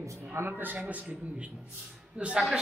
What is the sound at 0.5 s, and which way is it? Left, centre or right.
Speech, right.